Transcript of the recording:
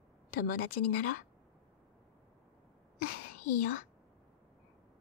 友達になろう。いいよ。